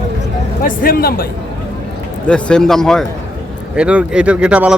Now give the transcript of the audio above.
ভাই সেম দাম ভাই। সেম দাম হয়। এটার গেটা আলাদা।